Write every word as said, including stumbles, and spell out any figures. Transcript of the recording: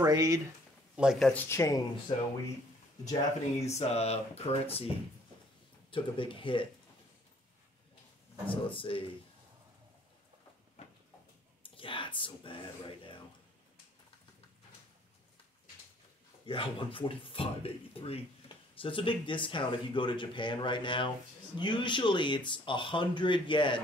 Trade, like that's changed. So we, the Japanese uh, currency took a big hit. So let's see. Yeah, it's so bad right now. Yeah, one forty-five eighty-three. So it's a big discount if you go to Japan right now. Usually it's a hundred yen.